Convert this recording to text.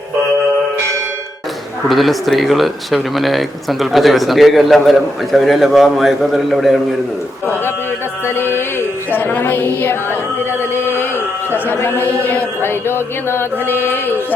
കൂടുതൽ സ്ത്രീകൾ ശബരിമലയായി സങ്കല്പിച്ച് വരുന്നുണ്ട്. സ്ത്രീകൾക്കെല്ലാം വരം ശബരിമല ഭാഗമായക്കെല്ലാം ഇവിടെയാണ് വരുന്നത്. പീഠസ്ഥനേ ശരണമയ്യപ്പ. നിരതനേ ത്രൈലോക്യനാഥനേ.